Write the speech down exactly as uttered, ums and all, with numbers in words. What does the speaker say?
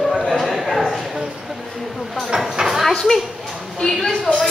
Ashmi.